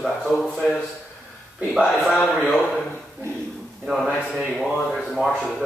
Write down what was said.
Oktoberfest. Peabody finally reopened, you know, in 1981. There's the March of the